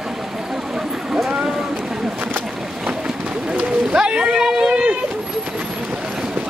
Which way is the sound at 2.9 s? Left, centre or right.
Centre.